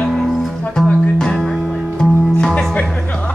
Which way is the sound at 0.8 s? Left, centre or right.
Centre.